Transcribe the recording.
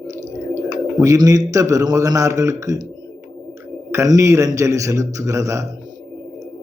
உயிர் நீத்த பெருமகனார்களுக்கு கண்ணீர் அஞ்சலி செலுத்துகிறதா?